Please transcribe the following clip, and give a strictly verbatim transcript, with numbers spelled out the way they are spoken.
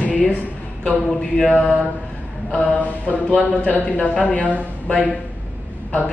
Kemudian uh, penentuan rencana tindakan yang baik.